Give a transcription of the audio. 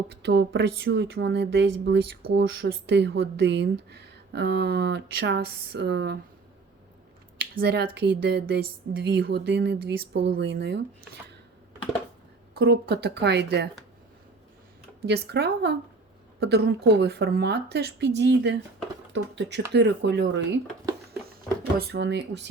Тобто працюють вони десь близько 6 годин. Час зарядки йде десь 2 години, 2,5. Коробка така йде яскрава, подарунковий формат теж підійде. Тобто 4 кольори. Ось вони усі.